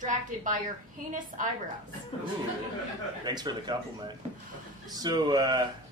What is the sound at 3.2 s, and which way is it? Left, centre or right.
A man's voice, centre.